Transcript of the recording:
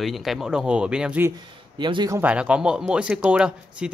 Những cái mẫu đồng hồ ở bên em Duy thì em Duy không phải là có mỗi mỗi Seiko đâu.